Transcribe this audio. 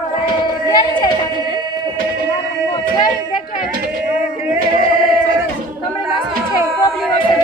केरी छे काकी? छे, देखे। तमरे मासी छे, कोपली।